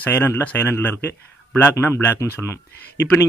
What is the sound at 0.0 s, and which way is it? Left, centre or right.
Speech, centre.